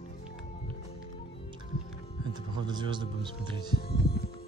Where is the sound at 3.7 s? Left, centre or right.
Left.